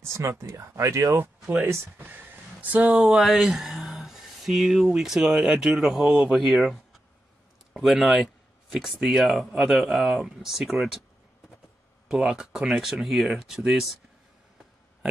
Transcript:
It's not the ideal place. So a few weeks ago I drilled a hole over here when I fixed the other cigarette plug connection here to this. I